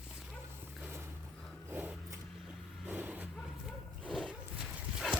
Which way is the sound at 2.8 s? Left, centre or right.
Right.